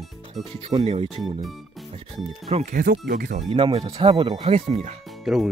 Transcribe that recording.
역시 죽었네요, 이 친구는. 아쉽습니다. 그럼 계속 여기서 이 나무에서 찾아보도록 하겠습니다. 여러분.